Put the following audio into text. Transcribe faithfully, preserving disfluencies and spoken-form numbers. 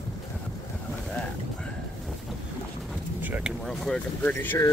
Look at that. Check him real quick, I'm pretty sure.